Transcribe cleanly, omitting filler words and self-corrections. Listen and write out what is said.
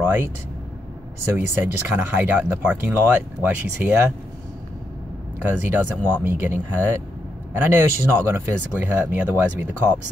Right? So he said just kind of hide out in the parking lot while she's here, because he doesn't want me getting hurt. And I know she's not going to physically hurt me, otherwise we'd be the cops.